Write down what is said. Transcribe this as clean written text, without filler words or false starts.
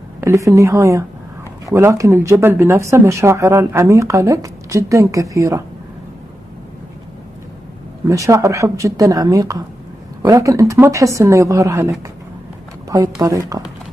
اللي في النهاية، ولكن الجبل بنفسه مشاعره العميقة لك جدا كثيرة، مشاعر حب جدا عميقة، ولكن أنت ما تحس إنه يظهرها لك بهاي الطريقة.